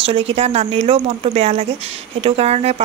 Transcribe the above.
পাচলিকেইটা নানিলেও মনটো বেয়া লাগে, সেইটো কাৰণে।